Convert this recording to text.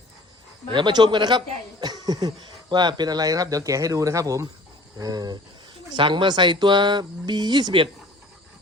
เดี๋ยวมาชมกันนะครับ ว่าเป็นอะไรนะครับ เดี๋ยวแกะให้ดูนะครับผม สั่งมาใส่ตัว B21